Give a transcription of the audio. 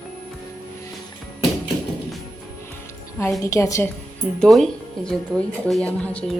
আর এদিকে আছে দই, এই যে দই আনা হয়েছে।